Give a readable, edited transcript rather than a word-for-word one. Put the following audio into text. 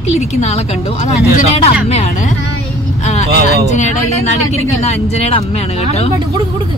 ഇരിക്കുന്ന ആളെ കണ്ടു, അത് അഞ്ജനയുടെ അമ്മയാണ്. അഞ്ജനയുടെ ഈ നടുക്കിരിക്കുന്ന അഞ്ജനയുടെ അമ്മയാണ് കേട്ടോ.